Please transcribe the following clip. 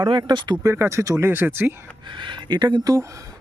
আরও একটা স্তূপের কাছে চলে এসেছি। এটা কিন্তু